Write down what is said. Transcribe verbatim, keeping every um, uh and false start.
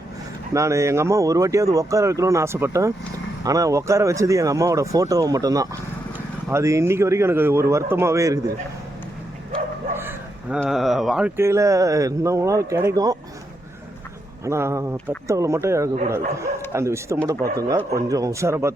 நான் எங்கள் அம்மா ஒரு வாட்டியாவது உட்கார வைக்கணும்னு ஆசைப்பட்டேன். ஆனால் உட்கார வச்சது எங்கள் அம்மாவோட ஃபோட்டோவை மட்டும்தான். அது இன்றைக்கி வரைக்கும் எனக்கு ஒரு வருத்தமாகவே இருக்குது. வாழ்க்கையில் என்ன வேணாலும் கிடைக்கும், ஆனால் பெற்றவங்களை மட்டும் இழக்கக்கூடாது. அந்த விஷயத்தை மட்டும் பார்த்துங்க, கொஞ்சம் உஷாராக பார்த்து.